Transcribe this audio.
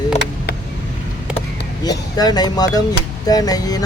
இத்தனை மதம் இத்தனை இனம்.